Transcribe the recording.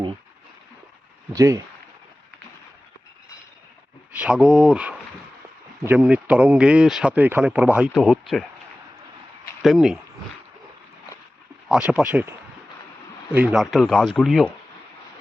যে সাগর যেমনি তরঙ্গের সাথে এখানে প্রবাহিত হচ্ছে, তেমনি আশেপাশের এই নারকেল গাছগুলিও।